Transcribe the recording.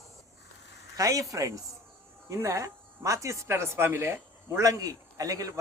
hi friends, ഇന്ന് Mathews terrace ഫാമിലെ മുള്ളങ്കി അല്ലെങ്കിൽ